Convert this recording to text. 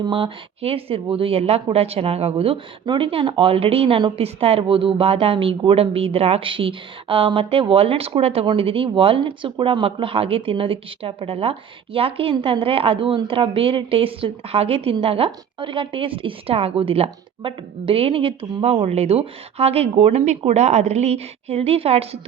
ನಿಮ್ಮ ಹೇರ್ಸ್ ಇರ್ಬೋದು, ಎಲ್ಲ ಕೂಡ ಚೆನ್ನಾಗಾಗೋದು. ನೋಡಿ, ನಾನು ಆಲ್ರೆಡಿ ಪಿಸ್ತಾ ಇರ್ಬೋದು, ಬಾದಾಮಿ, ಗೋಡಂಬಿ, ದ್ರಾಕ್ಷಿ ಮತ್ತು ವಾಲ್ನಟ್ಸ್ ಕೂಡ ತೊಗೊಂಡಿದ್ದೀನಿ. ವಾಲ್ನಟ್ಸು ಕೂಡ ಮಕ್ಕಳು ಹಾಗೆ ತಿನ್ನೋದಕ್ಕೆ ಇಷ್ಟಪಡಲ್ಲ. ಯಾಕೆ ಅಂತಂದರೆ ಅದು ಒಂಥರ ಬೇರೆ ಟೇಸ್ಟ್, ಹಾಗೆ ತಿಂದಾಗ ಅವ್ರಿಗೆ ಆ ಟೇಸ್ಟ್ ಇಷ್ಟ ಆಗೋದಿಲ್ಲ. ಬಟ್ ಬ್ರೈನಿಗೆ ತುಂಬ ಒಳ್ಳೆಯದು. ಹಾಗೆ ಗೋಡಂಬಿ ಕೂಡ ಅದರಲ್ಲಿ ಹೆಲ್ದಿ ಫ್ಯಾಟ್ಸ್.